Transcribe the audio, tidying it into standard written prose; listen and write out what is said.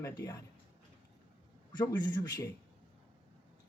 Yani. Bu çok üzücü bir şey.